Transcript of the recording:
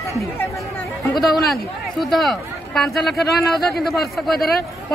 ଆମକୁ ଦଉନାହାନ୍ତି। ସୁଧ 5 ଲକ୍ଷ ଟଙ୍କା ନେଉଛ, କିନ୍ତୁ ବର୍ଷକୁ ଏଥିରେ।